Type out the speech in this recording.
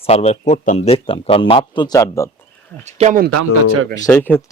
Survive করতাম, দেখতাম, কারণ মাত্র 4 দাঁত। আচ্ছা, কেমন দামটা চাইবেন? সেই ক্ষেত্রে?